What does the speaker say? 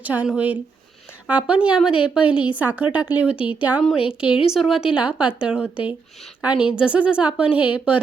छान होईल. आपण यामध्ये पहिली साखर टाकली होती, त्यामुळे केळी सुरुवातीला पातळ होते आणि जसं जसं आपण हे